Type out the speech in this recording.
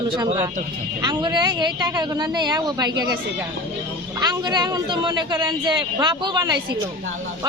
আমরা আঙ্গুরে এই টাকাগুলো নেই ও বাইকে গেছে গা। আঙ্গুরে এখন তো মনে করেন যে বাপও বানাইছিল।